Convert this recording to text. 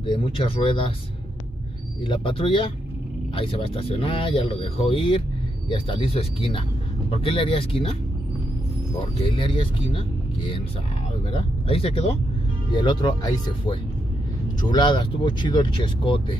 De muchas ruedas. Y la patrulla ahí se va a estacionar, ya lo dejó ir y hasta le hizo esquina. ¿Por qué le haría esquina? ¿Por qué le haría esquina? ¿Quién sabe, verdad? Ahí se quedó y el otro ahí se fue. Chulada, estuvo chido el chescote.